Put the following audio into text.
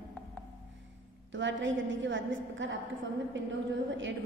दोबारा ट्राई करने के बाद में इस प्रकार आपके फ़ोन में पिन लॉक जो है वो ऐड।